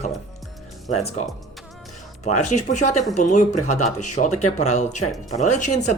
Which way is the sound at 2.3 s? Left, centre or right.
Left.